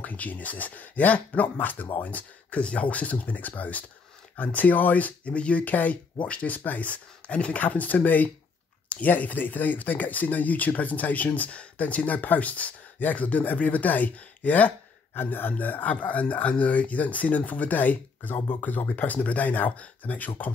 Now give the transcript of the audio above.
Geniuses, yeah? But not masterminds, because the whole system's been exposed. And TIs in the UK, watch this space. Anything happens to me, yeah, if they don't see no YouTube presentations, don't see no posts, yeah, because I do them every other day, yeah? And you don't see them for the day, because I'll be posting every day now to make sure.